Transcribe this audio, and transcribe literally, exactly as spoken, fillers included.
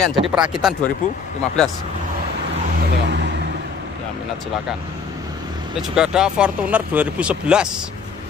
Jadi perakitan dua ribu lima belas. Kita tengok. Ya, minat silakan. Ini juga ada Fortuner dua ribu sebelas.